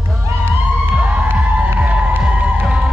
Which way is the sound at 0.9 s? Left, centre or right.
Right.